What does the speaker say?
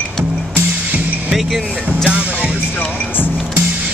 Making dominant.